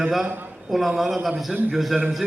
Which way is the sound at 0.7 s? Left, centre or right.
Centre.